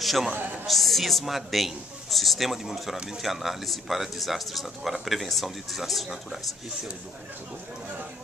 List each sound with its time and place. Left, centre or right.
0.0 s a man's voice: centre
0.3 s a sound: right
0.7 s a woman's voice: centre